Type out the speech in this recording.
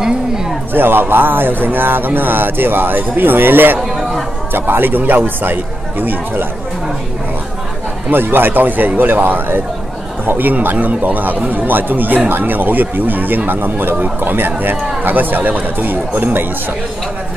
即係話畫又成啊咁樣啊，即係話佢邊樣嘢叻，就把呢種優勢表現出嚟，係嘛？咁啊，如果係當時，如果你話學英文咁講啊嚇，咁如果我係中意英文嘅，我好中意表現英文咁，我就會講俾人聽。但係嗰時候咧，我就中意嗰啲美術。